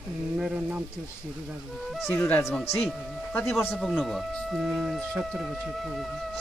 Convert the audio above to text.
मेरो नाम थियो सिरु राजवंशी। सिरु राजवंशी। कति वर्ष पुग्नुभयो? 70 वर्ष पुग्यो।